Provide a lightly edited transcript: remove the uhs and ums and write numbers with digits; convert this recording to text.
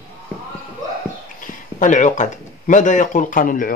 العقد. ماذا يقول قانون العقد؟